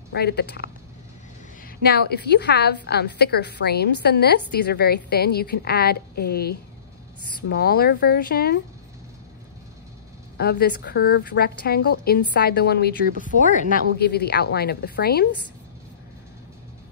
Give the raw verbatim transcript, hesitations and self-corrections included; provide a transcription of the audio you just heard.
Right at the top. Now, if you have um, thicker frames than this, these are very thin, you can add a smaller version of this curved rectangle inside the one we drew before, and that will give you the outline of the frames.